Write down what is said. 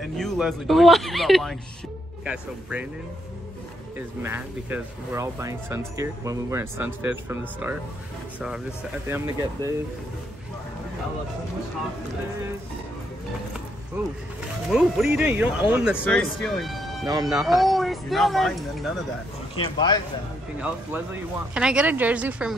And you, Leslie, don't even think about buying shit. Guys, so Brandon is mad because we're all buying Suns gear when we weren't Suns fans from the start. So I think I'm gonna get this. I love this. Move. Move. What are you doing? You don't own the Suns. Stealing. No, I'm not. Oh, he's You're not buying none of that. You can't buy it then. Anything else, Leslie, you want? Can I get a jersey for me?